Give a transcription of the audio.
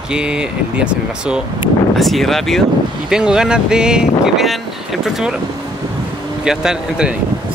Que el día se me pasó así de rápido y tengo ganas de que vean el próximo vlog, que va a estar entretenido.